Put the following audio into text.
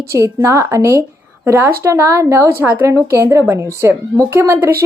ચેતના અને રાષ્ટ્રના નવજાગરણનું કેન્દ્ર બન્યું છે. મુખ્યમંત્રી શ્રી.